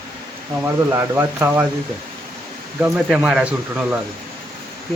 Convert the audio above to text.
અમારે તો લાડવા જ ખાવા છે કે ગમે તે મારા સૂંટણો લાગે.